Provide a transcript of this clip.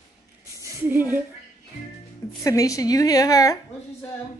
Tanisha, you hear her? What she said?